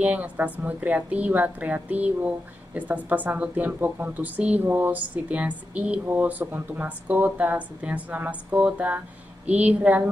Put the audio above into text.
Estás muy creativa, creativo, estás pasando tiempo con tus hijos, si tienes hijos, o con tu mascota, si tienes una mascota, y realmente